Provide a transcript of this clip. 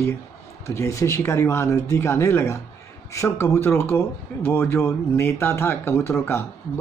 तो जैसे शिकारी वहाँ नज़दीक आने लगा, सब कबूतरों को, वो जो नेता था कबूतरों का,